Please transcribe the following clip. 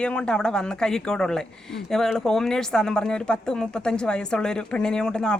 കൊണ്ട് അവിടെ വന്ന് കരിക്കോടുള്ള ഇവൾ ഹോം നേഴ്സാണെന്ന് പറഞ്ഞ ഒരു 10-35 വയസ്സുള്ളൊരു പെണ്ണിനെയും കൊണ്ട്.